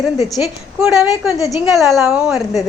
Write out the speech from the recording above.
இருந்துச்சு. கூடவே கொஞ்சம் ஜிங்கலாலாவும் இருந்தது.